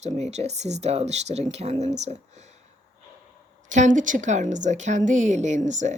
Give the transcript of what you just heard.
İyice siz de alıştırın kendinizi. Kendi çıkarınıza, kendi iyiliğinize.